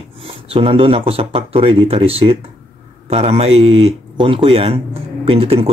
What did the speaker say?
So nandun ako sa factory data reset. Para mai-on ko yan, pindutin ko.